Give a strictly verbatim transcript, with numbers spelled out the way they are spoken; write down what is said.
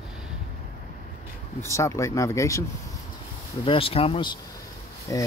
We've satellite navigation, reverse cameras, uh,